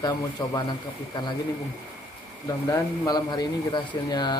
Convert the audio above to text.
Kita mau coba nangkap ikan lagi nih, Bung. Mudah-mudahan malam hari ini kita hasilnya